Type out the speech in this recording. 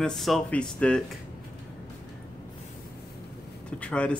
This selfie stick to try to